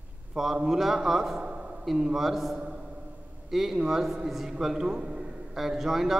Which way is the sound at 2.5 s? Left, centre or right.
Centre.